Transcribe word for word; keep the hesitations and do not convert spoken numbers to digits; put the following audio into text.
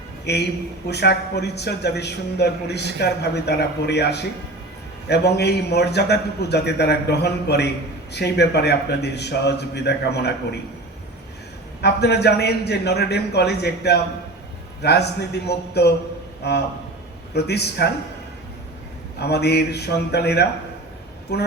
এই পোশাক পরিচ্ছদ যাতে সুন্দর পরিষ্কারভাবে তারা পরে আসে এবং এই মর্যাদাটুকু যাতে তারা গ্রহণ করে, সেই ব্যাপারে আপনাদের সহযোগিতা কামনা করি। আপনারা জানেন যে Notre Dame college একটা রাজনীতিমুক্ত প্রতিষ্ঠান। আমাদের সন্তানেরা কোনো